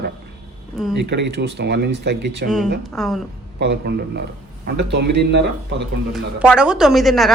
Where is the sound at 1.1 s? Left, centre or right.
Right.